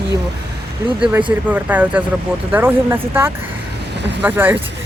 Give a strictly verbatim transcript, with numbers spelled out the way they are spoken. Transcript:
Люди ввечері повертаються з роботи. Дороги в нас і так бажають.